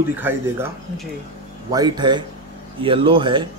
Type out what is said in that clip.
दिखाई देगा जी, वाइट है, येलो है।